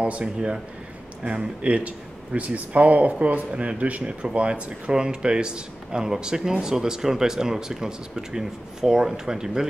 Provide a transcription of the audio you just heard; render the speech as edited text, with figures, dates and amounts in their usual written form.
Housing here. It receives power, of course, and in addition it provides a current-based analog signal. So this current-based analog signal is between 4 and 20